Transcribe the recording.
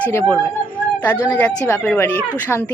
ছিঁড়ে পড়বে। তার জন্য যাচ্ছি বাপের বাড়ি, একটু শান্তি।